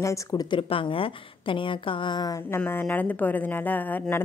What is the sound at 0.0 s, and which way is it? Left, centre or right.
Speech, left.